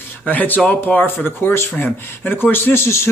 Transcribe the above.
It's all par for the course for him. And of course, this is who